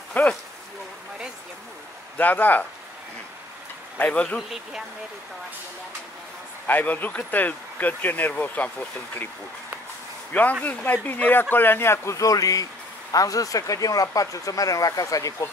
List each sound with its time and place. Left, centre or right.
0.2 s speech: left
2.1 s speech: left
4.1 s speech: left
6.7 s speech: left
10.6 s speech: left
12.2 s speech: left